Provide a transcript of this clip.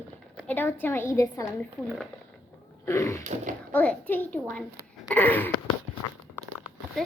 এটা হচ্ছে আমার ঈদের সালামি ফুল। ওকে, 3, 2, 1।